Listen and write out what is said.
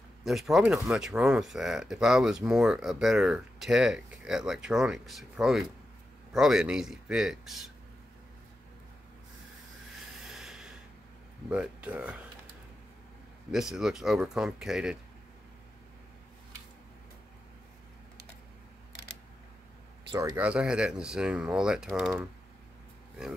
There's probably not much wrong with that. If I was more a better tech at electronics, probably an easy fix. But this looks overcomplicated. Sorry guys, I had that in Zoom all that time. And it was